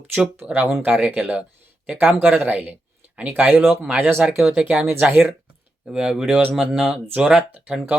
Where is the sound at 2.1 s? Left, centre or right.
Right.